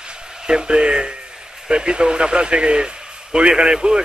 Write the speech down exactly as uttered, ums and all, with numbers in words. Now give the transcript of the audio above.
Siempre repito una frase que muy vieja en el fútbol.